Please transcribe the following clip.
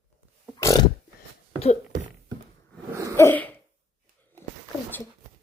Короче.